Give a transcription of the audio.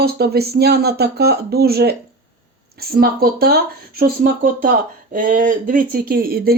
Просто весняна така дуже смакота, що смакота. Дивіться, який.